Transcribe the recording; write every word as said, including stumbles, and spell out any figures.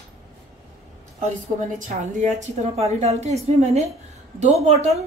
और इसको मैंने छान लिया अच्छी तरह पानी डाल के। इसमें मैंने दो बॉटल।